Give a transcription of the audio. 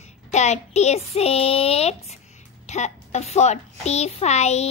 36, 45.